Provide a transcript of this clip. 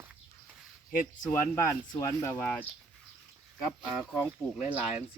เฮ็ดสวนบ้านสวนแบบว่า กับของปลูกหลายๆจัง